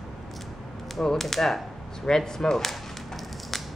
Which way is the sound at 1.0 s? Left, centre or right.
Centre.